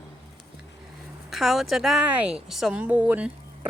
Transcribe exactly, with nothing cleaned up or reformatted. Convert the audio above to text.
เขาจะได้สมบูรณ์